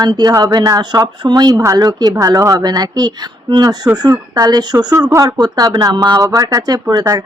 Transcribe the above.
শান্তি হবে না, সব সময় ভালো কি ভালো হবে নাকি? শ্বশুর তাহলে শ্বশুর ঘর করতে হবে না, মা বাবার কাছে পড়ে থাক।